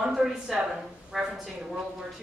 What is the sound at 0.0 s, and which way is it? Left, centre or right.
Speech, centre.